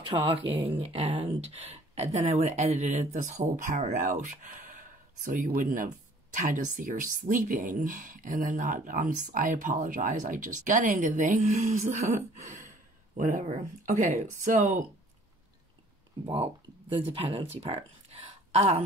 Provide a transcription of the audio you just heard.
Talking, and then I would have edited this whole part out so you wouldn't have had to see her sleeping, and then not, I apologize, I just got into things. Whatever. Okay, so, well, the dependency part.